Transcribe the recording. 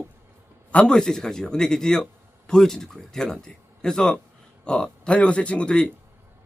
안 보였어요, 이제까지요. 근데 이게 드디어 보여지는 거예요, 다니엘한테. 그래서 다니엘과 세 친구들이.